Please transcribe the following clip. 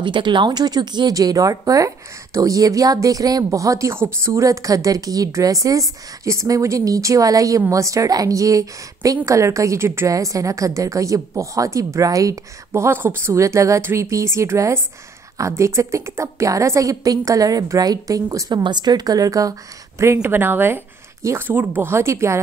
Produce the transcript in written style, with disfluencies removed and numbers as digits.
अभी तक लॉन्च हो चुकी है जे डॉट पर। तो ये भी आप देख रहे हैं बहुत ही खूबसूरत खद्दर की ये ड्रेसेस, जिसमें मुझे नीचे वाला ये मस्टर्ड एंड ये पिंक कलर का ये जो ड्रेस है ना खद्दर का, ये बहुत ही ब्राइट, बहुत खूबसूरत लगा 3 पीस ये ड्रेस। आप देख सकते हैं कितना प्यारा सा ये पिंक कलर है, ब्राइट पिंक, उसमें मस्टर्ड कलर का प्रिंट बना हुआ है। ये सूट बहुत ही प्यारा।